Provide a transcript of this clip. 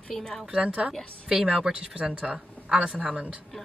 Female. Presenter? Yes. Female British presenter. Alison Hammond. No.